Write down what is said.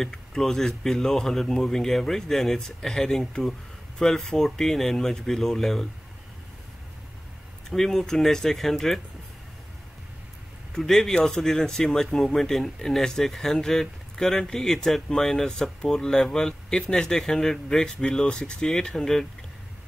It closes below 100 moving average, then it's heading to 1214 and much below level. We move to Nasdaq 100. Today we also didn't see much movement in Nasdaq 100. Currently it's at minor support level. If Nasdaq 100 breaks below 6800